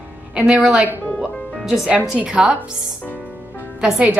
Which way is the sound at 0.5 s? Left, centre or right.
Centre.